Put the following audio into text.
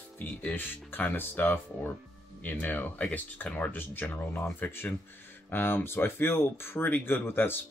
Philosophy-ish kind of stuff, or, you know, I guess just kind of more just general nonfiction. So I feel pretty good with that.